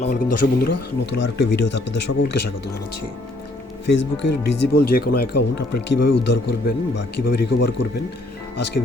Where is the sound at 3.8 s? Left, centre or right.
Left.